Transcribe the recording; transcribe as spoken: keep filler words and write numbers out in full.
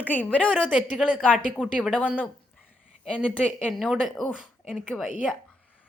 ഇവരോരോ തെറ്റുകൾ കാട്ടിക്കൂട്ടി ഇവിടെ വന്ന് എന്നിട്ട് എന്നോട്, ഊഹ്, എനിക്ക് വയ്യ.